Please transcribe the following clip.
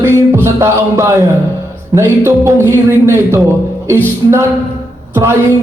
Sabihin po sa taong bayan na ito pong hearing na ito is not trying.